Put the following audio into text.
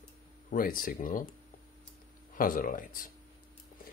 Right signal, hazard lights.